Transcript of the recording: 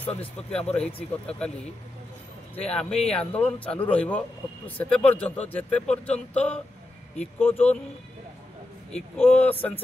ନିଷ୍ପତ୍ତି ଆମର ହେଇଛି ଗତକାଲି ଯେ ଆମେ ଏଇ ଆନ୍ଦୋଳନ ଚାଲୁ ରହିବ ସେତେ ପର୍ଯ୍ୟନ୍ତ ଯେତେ ପର୍ଯ୍ୟନ୍ତ eco zone, eco.